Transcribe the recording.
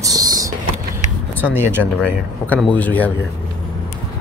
What's on the agenda right here? What kind of movies do we have here?